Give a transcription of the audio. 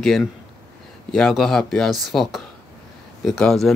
Again, yuh a go happy as fuck. Because when